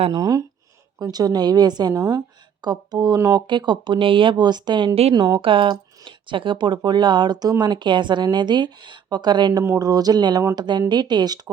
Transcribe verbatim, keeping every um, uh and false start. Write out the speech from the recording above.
కొంచెం నెయ్యి వేసాను. కప్పు నూకకి కప్పు నెయ్యి పోస్తే అండి నూక చక్కగా పొడి పొడిలా ఆడుతూ మన కేసరి అనేది ఒక రెండు మూడు రోజులు నిలవ ఉంటుందండి. టేస్ట్.